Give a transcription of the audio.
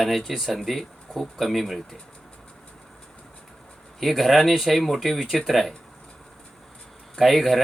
जाण्याची संधी खूप कमी मिळते. ही घराणेशाही मोठी विचित्र आहे. काही.